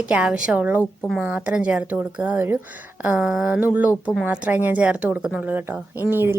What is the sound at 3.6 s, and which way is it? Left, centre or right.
A woman's voice, right.